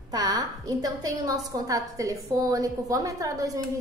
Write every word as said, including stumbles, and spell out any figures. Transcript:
Tá? Então tem o nosso contato telefônico, vamos entrar em dois mil e vinte.